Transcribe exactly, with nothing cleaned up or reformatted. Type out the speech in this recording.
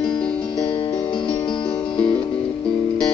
(no speech)